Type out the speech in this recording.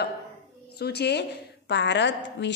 શું છે? ભારત.